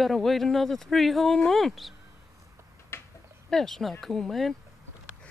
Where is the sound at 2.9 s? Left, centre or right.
Left.